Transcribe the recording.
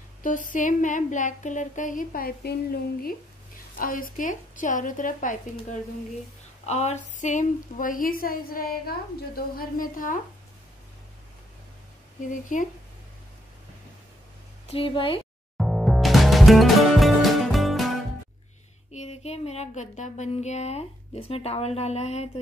तो सेम मैं black colour का ही पाइपिंग लूँगी और इसके चारों तरफ पाइपिंग कर दूंगी और सेम वही साइज रहेगा जो दोहर में था। ये देखिए 3 बाई। ये देखिए मेरा गद्दा बन गया है जिसमें टॉवल डाला है। तो।